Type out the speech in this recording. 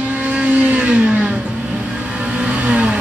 (no speech)